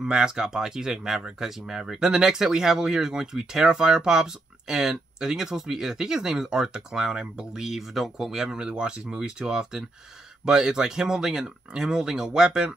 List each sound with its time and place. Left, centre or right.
0.0 s speech: centre
7.6 s speech: centre
8.5 s speech: right